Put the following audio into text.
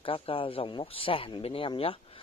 Các dòng móc sàn bên em nhé.